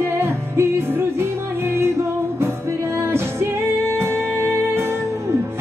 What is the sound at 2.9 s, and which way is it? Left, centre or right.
Music, right.